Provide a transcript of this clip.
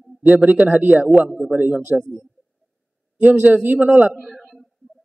Dia berikan hadiah uang kepada Imam Syafi'i. Imam Syafi'i menolak.